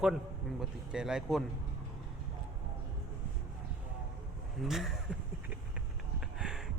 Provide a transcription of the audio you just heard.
คน มันบ่ถูกใจหลายคน หืม